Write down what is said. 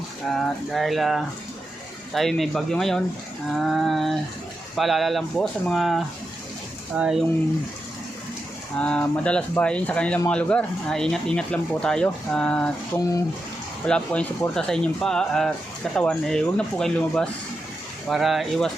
At dahil tayo may bagyo ngayon, paalala lang po sa mga yung madalas bahain sa kanilang mga lugar. Ingat-ingat lang po tayo. At kung wala po kayong suporta sa inyong paa at katawan, eh, huwag na po kayong lumabas para iwas.